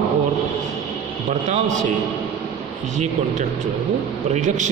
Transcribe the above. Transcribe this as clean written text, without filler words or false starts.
और बर्ताव से ये कॉन्ट्रैक्ट जो है वो परिलक्षित।